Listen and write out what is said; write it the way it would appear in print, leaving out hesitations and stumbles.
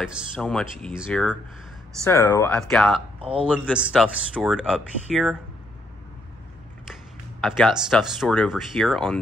Life so much easier. So I've got all of this stuff stored up here. I've got stuff stored over here on